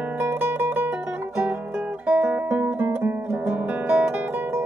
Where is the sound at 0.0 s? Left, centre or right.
Right.